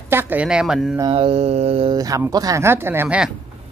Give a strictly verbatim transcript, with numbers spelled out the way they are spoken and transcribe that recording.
Chắc thì anh em mình hầm có than hết anh em ha.